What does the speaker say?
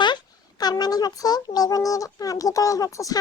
তার মানে হচ্ছে বেগুনির ভিতরে হচ্ছে।